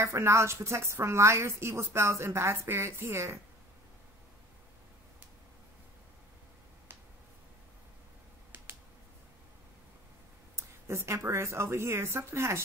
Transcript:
For knowledge protects from liars, evil spells, and bad spirits here. This Emperor is over here. Something has